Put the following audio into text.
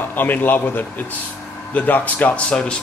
I'm in love with it. It's the duck's guts, so to speak.